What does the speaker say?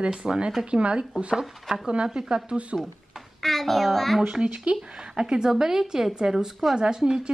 Kreslené, taký malý kúsok, ako napríklad tu sú mušličky. A keď zoberiete ceruzku a začnete